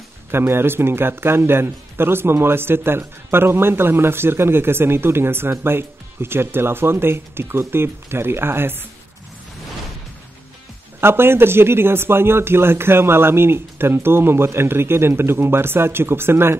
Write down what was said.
Kami harus meningkatkan dan terus memoles detail. Para pemain telah menafsirkan gagasan itu dengan sangat baik, ujar De La Fuente dikutip dari AS. Apa yang terjadi dengan Spanyol di laga malam ini tentu membuat Enrique dan pendukung Barca cukup senang.